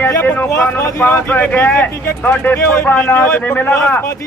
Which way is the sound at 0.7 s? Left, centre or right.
Left.